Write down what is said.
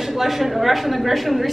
Russian aggression.